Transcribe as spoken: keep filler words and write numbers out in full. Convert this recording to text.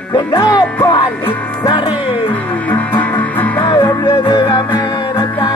לא פועלים זרים. ביום.